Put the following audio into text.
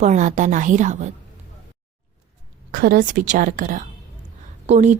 पण आता नाही राहवत. खरंच विचार करा, कोणी.